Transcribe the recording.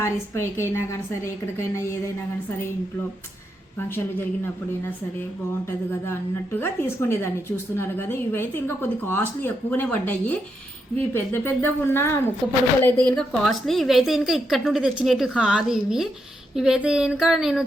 శారీస్ పైకైనా కానీ సరే, ఎక్కడికైనా ఏదైనా కానీ సరే, ఇంట్లో ఫంక్షన్లు జరిగినప్పుడైనా సరే బాగుంటుంది కదా అన్నట్టుగా తీసుకునేదాన్ని. చూస్తున్నారు కదా, ఇవైతే ఇంకా కొద్ది కాస్ట్లీ ఎక్కువగానే పడ్డాయి. ఇవి పెద్ద పెద్ద ఉన్న ముక్కు పుడకలు అయితే ఇంకా కాస్ట్లీ. ఇవైతే ఇంకా ఇక్కడి నుండి తెచ్చినట్టు కాదు ఇవి. ఇవైతే ఇంకా నేను.